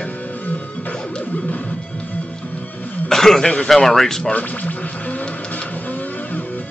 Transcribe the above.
I think we found my Rage Spark.